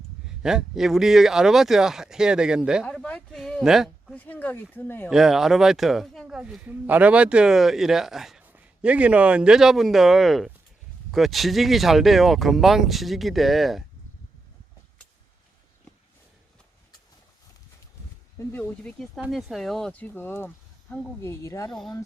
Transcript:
예? 예, 우리 여기 아르바이트 해야 되겠는데? 아르바이트에 네? 그 생각이 드네요. 예, 아르바이트. 그 생각이 듭니다. 아르바이트 이래. 여기는 여자분들 그 취직이 잘 돼요. 금방 취직이 돼. 근데 우즈베키스탄에서요, 지금 한국에 일하러 온